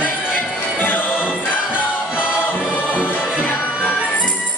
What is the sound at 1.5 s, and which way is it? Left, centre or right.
Music, left.